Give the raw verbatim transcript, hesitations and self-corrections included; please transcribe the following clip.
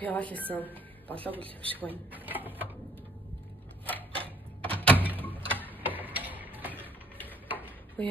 Яваал хийсэн болоогүй юм шиг байна.